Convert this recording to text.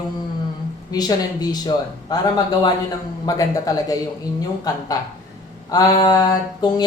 Mission and vision para magawa nyo ng maganda talaga yung inyong kanta. At kung